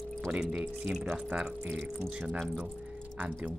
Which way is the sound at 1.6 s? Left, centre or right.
Centre.